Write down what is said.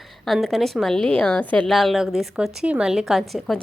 అందుకనేసి మళ్ళీ సెల్లార్లోకి తీసుకొచ్చి మళ్ళీ కొంచెం.